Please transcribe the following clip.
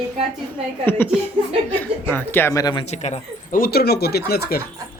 एकाचीच नाही करायची. हा, कॅमेरा म्हणजे करा, उतरू नको, तिथनंच कर.